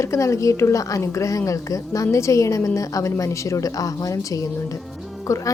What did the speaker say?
നൽകിയിട്ടുള്ള അനുഗ്രഹങ്ങൾക്ക് നന്ദി ചെയ്യണമെന്ന് അവൻ മനുഷ്യരോട് ആഹ്വാനം ചെയ്യുന്നുണ്ട്. ഖുർആൻ.